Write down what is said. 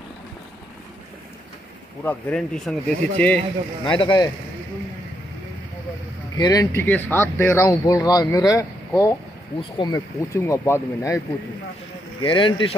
ପୁରା ଗ୍ୟାରେଣ୍ଟି ସଙ୍ଗେ ଦେସିଛେ, ନାଇଁ ଦେଖେ। गारंटी के साथ दे रहा हूँ बोल रहा है मेरे को, उसको मैं पूछूंगा बाद में, नहीं पूछूंगा। गारंटी।